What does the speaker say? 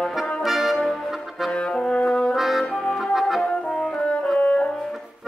(no speech)